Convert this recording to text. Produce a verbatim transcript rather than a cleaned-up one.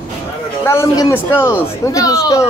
Now let me get in the skulls. Let me get in the skulls.